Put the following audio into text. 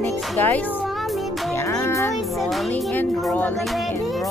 Next, guys. Yan, rolling and rolling and rolling.